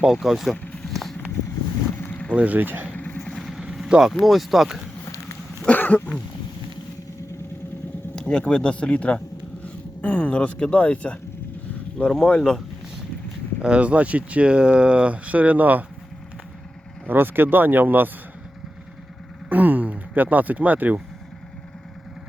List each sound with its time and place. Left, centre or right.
0.0 s speech: centre
0.5 s a sound: centre
2.0 s boat: left
2.3 s speech: right
2.9 s vehicle: left
3.3 s vehicle: centre
4.1 s speech: centre
5.6 s throat clearing: left
8.1 s speech: centre
13.6 s speech: centre
17.1 s speech: right
19.5 s a sound: right